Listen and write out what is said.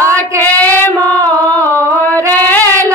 के मोरे।